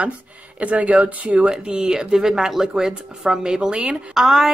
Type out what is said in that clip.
Is going to go to the Vivid Matte Liquids from Maybelline. I